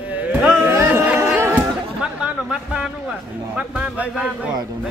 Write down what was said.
ម៉ាត់បានម៉ាត់បាននោះម៉ាត់បានបាន។ Oh, I don't know.